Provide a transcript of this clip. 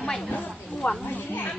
Buồn.